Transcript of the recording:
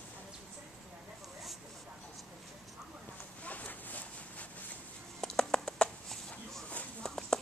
And if you say to me, I never asked him about this picture, I'm going to have a problem with that. Your hometown.